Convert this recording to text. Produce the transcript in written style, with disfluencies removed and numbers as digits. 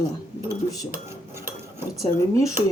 Буду все. Оце вимішуємо.